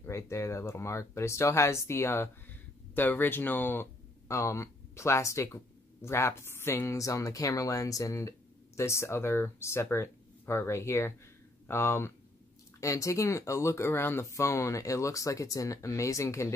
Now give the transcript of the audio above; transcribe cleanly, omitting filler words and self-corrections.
Right there, that little mark. But it still has the original plastic wrap things on the camera lens and this other separate part right here. And taking a look around the phone, it looks like it's in amazing condition.